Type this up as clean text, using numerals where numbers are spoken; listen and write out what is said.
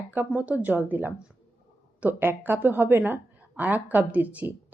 Cup মতো জল দিলাম। তো এক কাপে হবে না, আর এক কাপ দিচ্ছি।